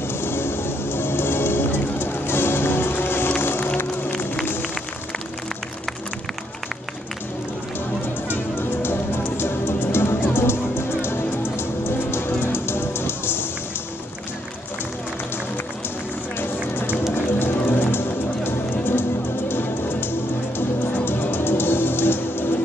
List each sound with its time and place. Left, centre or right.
0.2 s music: left
8.3 s music: left
16.3 s run: left
17.4 s music: left